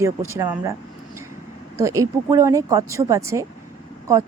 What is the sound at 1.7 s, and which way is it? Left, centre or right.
Speech, centre.